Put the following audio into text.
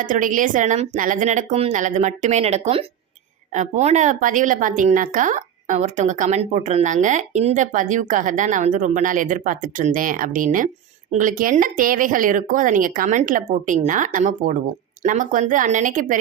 திருவடிகளே சரணம். நல்லது நடக்கும், நல்லது மட்டுமே நடக்கும். போன பதிவில் பார்த்தீங்கன்னாக்கா ஒருத்தவங்க கமெண்ட் போட்டிருந்தாங்க, இந்த பதிவுக்காக தான் நான் வந்து ரொம்ப நாள் எதிர்பார்த்துட்டு இருந்தேன் அப்படின்னு. உங்களுக்கு என்ன தேவைகள் இருக்கோ அதை நீங்கள் கமெண்ட்டில் போட்டிங்கன்னா நம்ம போடுவோம். நமக்கு வந்து அன்னன்னைக்கு பெரிய.